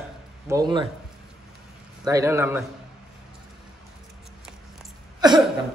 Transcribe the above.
4 này, đây nó 5 này.